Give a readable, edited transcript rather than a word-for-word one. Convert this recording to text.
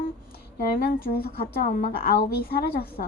10명 중에서 가짜 엄마가 9이 사라졌어.